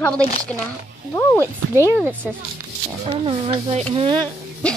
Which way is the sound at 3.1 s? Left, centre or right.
Right.